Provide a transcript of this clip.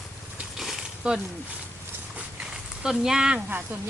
ต้นยางค่ะต้น